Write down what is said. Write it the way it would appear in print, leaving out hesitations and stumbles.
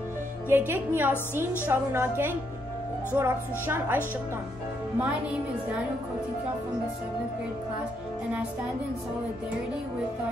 Եկէք միասին շարունակենք զօրակցութեան այս շղթան։ My name is Daniel Kotika from the 7th grade class, and I stand in solidarity with our